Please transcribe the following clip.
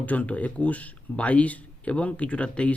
পর্যন্ত 21, 22 এবং কিছুটা 23।